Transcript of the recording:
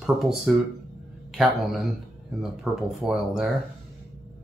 Purple suit Catwoman in the purple foil there.